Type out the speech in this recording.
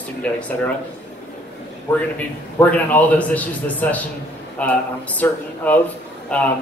Student debt, et cetera. We're going to be working on all those issues this session, I'm certain of.